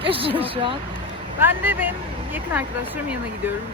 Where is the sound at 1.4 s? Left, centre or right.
Centre.